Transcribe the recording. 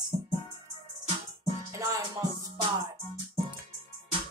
And I am on the spot.